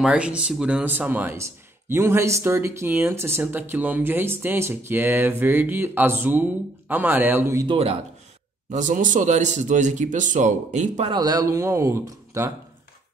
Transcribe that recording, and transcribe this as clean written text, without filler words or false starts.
Margem de segurança a mais. E um resistor de 560 kΩ de resistência, que é verde, azul, amarelo e dourado. Nós vamos soldar esses dois aqui, pessoal, em paralelo um ao outro, tá?